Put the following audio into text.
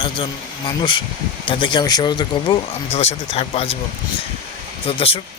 একজন মানুষ, তাদেরকে আমি সেবা করবো, আমি তাদের সাথে থাকবো আজীবন। তো দর্শক।